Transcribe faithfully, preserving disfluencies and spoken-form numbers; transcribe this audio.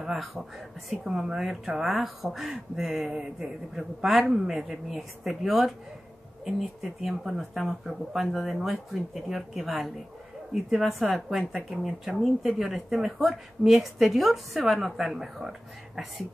Trabajo, así como me doy el trabajo de, de, de preocuparme de mi exterior, en este tiempo nos estamos preocupando de nuestro interior que vale. Y te vas a dar cuenta que mientras mi interior esté mejor, mi exterior se va a notar mejor. Así.